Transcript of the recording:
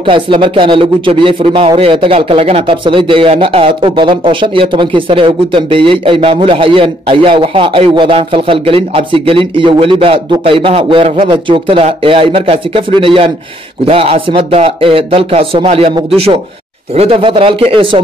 Islamarkaana lagu jabiyey furimaha hore ee dagaalka, lagana qabsaday deegaano aad u badan oo 15kii sane ee ugu dambeeyey ay maamulahayeen, ayaa waxa ay wadaan khalkhalgelin, cabsigelin iyo weliba duqaymaha weerarada joogtada ee ay markaasi ka fulinayaan gudaha caasimada ee dalka Soomaaliya, Muqdisho. Dowladda federaalk ee.